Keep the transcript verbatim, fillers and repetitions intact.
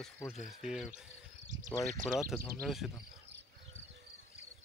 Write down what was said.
Fulgere, să fie ploaie curată, doamnelor și domnilor.